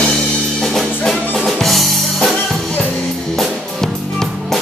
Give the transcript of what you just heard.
Trouble.